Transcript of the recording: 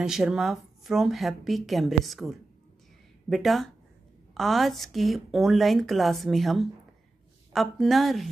Sharma from Happy Cambridge School. बेटा, आज की ऑनलाइन क्लास में हम अपना।